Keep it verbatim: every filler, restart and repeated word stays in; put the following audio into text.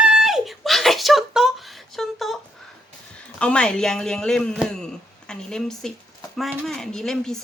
ว้ายชนโต๊ะชนโต๊ะ เอาใหม่เรียงเรียงเล่มหนึ่ง อันนี้เล่มสิบไม่ไม่อันนี้เล่มพิเศษ